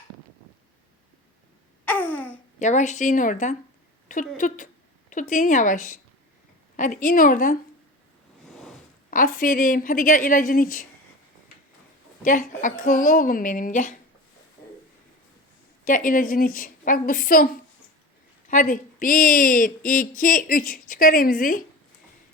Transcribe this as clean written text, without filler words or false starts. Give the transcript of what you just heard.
Yavaşça in oradan. Tut tut. Tut, in yavaş. Hadi in oradan. Aferin. Hadi gel ilacını iç. Gel akıllı oğlum benim, gel. Gel ilacını iç. Bak bu son. Hadi 1, 2, 3. Çıkar emziği.